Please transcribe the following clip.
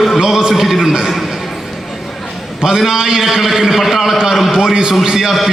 ലോകം സൃഷ്ടിച്ചിട്ടുണ്ട്. പതിനായിരക്കണക്കിന് പട്ടാളക്കാരും പോലീസും CRP.